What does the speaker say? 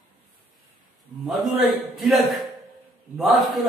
Madurai Tilak Bhaskara.